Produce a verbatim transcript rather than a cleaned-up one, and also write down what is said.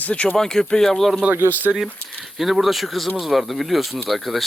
Size çoban köpeği yavrularımı da göstereyim. Yine burada şu kızımız vardı biliyorsunuz arkadaşlar.